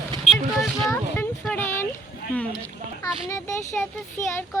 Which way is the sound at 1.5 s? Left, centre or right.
Left.